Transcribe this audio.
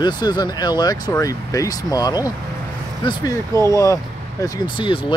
This is an LX or a base model. This vehicle, as you can see, is